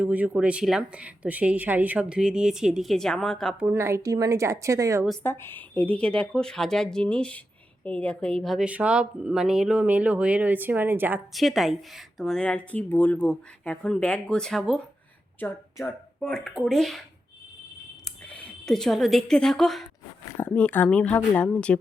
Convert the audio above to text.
সাজুগুজু করেছিলাম, তো সেই শাড়ি সব ধুয়ে দিয়েছি। এদিকে জামা কাপড় নাইটি মানে যাচ্ছে তাই অবস্থা। এদিকে দেখো সাজার জিনিস, এই দেখো এইভাবে সব মানে এলোমেলো হয়ে রয়েছে, মানে যাচ্ছে তাই। তোমাদের আর কি বলবো। এখন ব্যাগ গোছাবো চট চটপট করে। তো চলো দেখতে থাকো। আমি ভাবলাম যে।